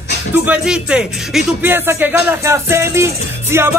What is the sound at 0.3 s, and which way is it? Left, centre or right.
Speech, centre.